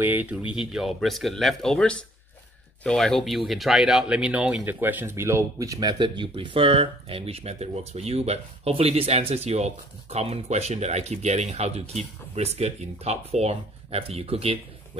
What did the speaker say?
Way to reheat your brisket leftovers. So I hope you can try it out. Let me know in the questions below which method you prefer and which method works for you. But hopefully this answers your common question that I keep getting, how to keep brisket in top form after you cook it.